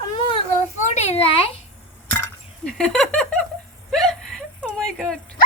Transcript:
আম্মু, এগুলো পড়ে যায়। Oh my God.